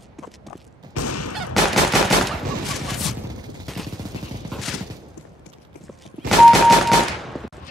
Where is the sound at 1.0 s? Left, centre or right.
Left.